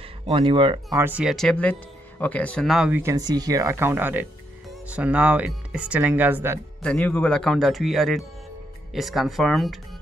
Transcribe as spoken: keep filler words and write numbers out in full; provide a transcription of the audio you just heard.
on your R C A tablet. Okay, so now we can see here account added. So now it is telling us that the new Google account that we added is confirmed.